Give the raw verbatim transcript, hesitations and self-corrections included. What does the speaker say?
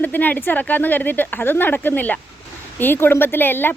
അടിച്ചിറക്കാന്ന് കരുതിയിട്ട് അതും നടക്കുന്നില്ല. ഈ കുടുംബത്തിലെ എല്ലാ